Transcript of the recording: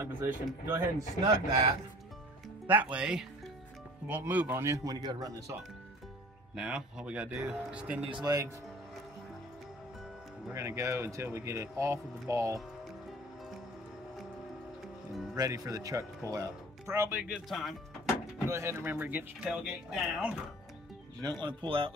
Position. Go ahead and snug that. That way, it won't move on you when you go to run this off. Now, all we got to do, extend these legs. And we're going to go until we get it off of the ball and ready for the truck to pull out. Probably a good time. Go ahead and remember to get your tailgate down. You don't want to pull out.